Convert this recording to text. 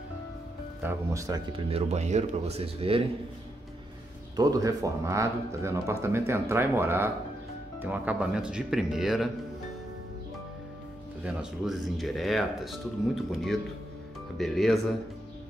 Tá, vou mostrar aqui primeiro o banheiro para vocês verem. Todo reformado, tá vendo? O apartamento é entrar e morar. Tem um acabamento de primeira. Tá vendo as luzes indiretas, tudo muito bonito. A beleza.